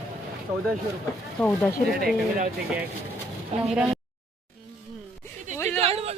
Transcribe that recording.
1400 रुपये. 1400 रुपये. नवरंग.